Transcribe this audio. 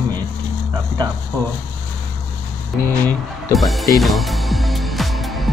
Sikit, tapi tak apa. Ni tempat tena.